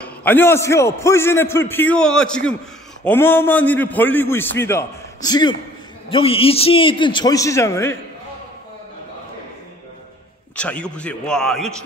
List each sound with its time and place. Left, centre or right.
0.0 s a man's voice: centre
10.5 s a man's voice: centre